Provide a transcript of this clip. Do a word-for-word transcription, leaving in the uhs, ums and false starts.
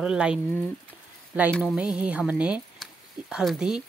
Line लाइनों में ही हमने हल्दी।